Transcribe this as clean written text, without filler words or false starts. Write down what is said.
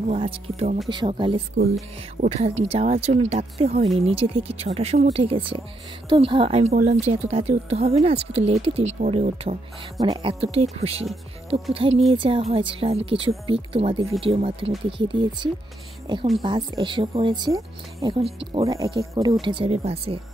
আজকে তো আমাকে সকালে স্কুল ওঠা যাওয়ার জন্য ডাকতে হয়নি, নিজে থেকে 6টার সময় উঠে গেছে। তো আমি বললাম যে এত তাড়াতাড়ি উঠতে হবে না, আজকে তো লেটে, তুমি পরে ওঠো। মানে এতটাই খুশি। তো কোথায় নিয়ে যাওয়া হয়েছিল আমি কিছু পিক তোমাদের ভিডিওর মাধ্যমে দেখিয়ে দিয়েছি। এখন বাস এসে পড়েছে, এখন ওরা এক এক করে উঠে যাবে বাসে।